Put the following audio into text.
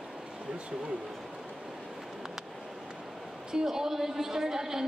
これすごいな。 To all registered attendees.